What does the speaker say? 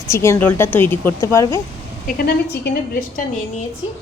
Chicken রোলটা তৈরি করতে পারবে। এখানে আমি চিকেনের ব্রেস্টটা নিয়ে নিয়েছি।